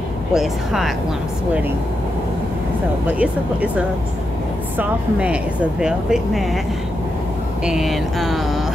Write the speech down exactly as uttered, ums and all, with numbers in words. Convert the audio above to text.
Well, it's hot when I'm sweating. So, but it's a, it's a soft mat. It's a velvet mat, and uh,